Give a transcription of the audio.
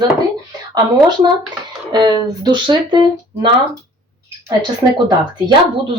А можна здушити на чесникодавці. Я буду